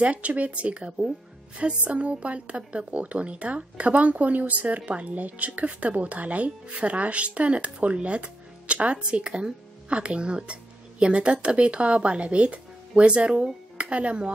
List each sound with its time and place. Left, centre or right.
0.0 s a woman's voice: right